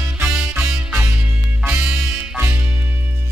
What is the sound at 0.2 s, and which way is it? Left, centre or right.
Music, centre.